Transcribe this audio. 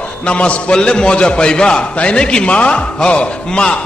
নামাজ পড়লে মজা পাইবা, তাই নাকি মা? হ মা।